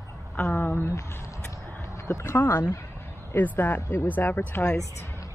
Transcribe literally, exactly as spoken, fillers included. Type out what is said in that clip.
Um, the con is that it was advertised.